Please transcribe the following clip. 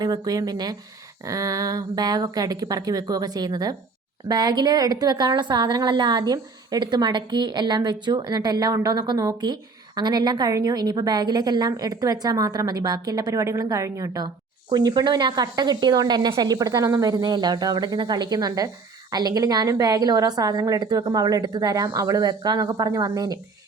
വെക്കുകയും പിന്നെ ബാഗൊക്കെ അടുക്കി പറക്കി വെക്കുകയൊക്കെ ചെയ്യുന്നത്. ബാഗിൽ എടുത്ത് വെക്കാനുള്ള സാധനങ്ങളെല്ലാം ആദ്യം എടുത്ത് മടക്കി എല്ലാം വെച്ചു. എന്നിട്ട് എല്ലാം ഉണ്ടോയെന്നൊക്കെ നോക്കി. അങ്ങനെ എല്ലാം കഴിഞ്ഞു. ഇനിയിപ്പോൾ ബാഗിലേക്കെല്ലാം എടുത്ത് വെച്ചാൽ മാത്രം മതി. ബാക്കി എല്ലാ പരിപാടികളും കഴിഞ്ഞു കേട്ടോ. കുഞ്ഞിപ്പെണ്ണു പിന്നെ ആ കട്ട കിട്ടിയതുകൊണ്ട് എന്നെ ശല്യപ്പെടുത്താനൊന്നും വരുന്നേ ഇല്ല കേട്ടോ. അവിടെ ഇരുന്ന് കളിക്കുന്നുണ്ട്. അല്ലെങ്കിൽ ഞാനും ബാഗിൽ ഓരോ സാധനങ്ങൾ എടുത്ത് വെക്കുമ്പോൾ അവൾ എടുത്ത് തരാം, അവൾ വെക്കാന്നൊക്കെ പറഞ്ഞ് വന്നേനെ.